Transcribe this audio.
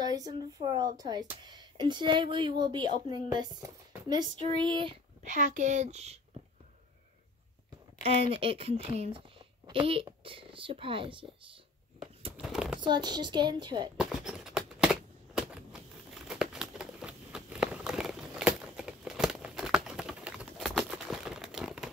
Toys and for All Toys, and today we will be opening this mystery package, and it contains 8 surprises. So let's just get into it.